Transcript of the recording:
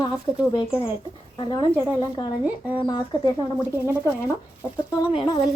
മാസ്കൊക്കെ ഉപയോഗിക്കാനായിട്ട്. നല്ലോണം ജട എല്ലാം കളഞ്ഞ് മാസ്ക് അത്യാവശ്യം നമ്മുടെ മുടിക്ക് എങ്ങനെയൊക്കെ വേണോ, എത്രത്തോളം വേണോ അതെല്ലാം.